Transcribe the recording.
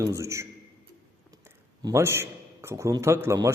Uç. Marş kontakla marş.